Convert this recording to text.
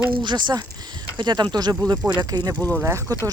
Ужаса. Хоча там теж були поляки і не було легко. Теж.